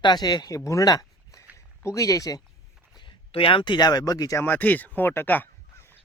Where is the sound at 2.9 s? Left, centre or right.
Left.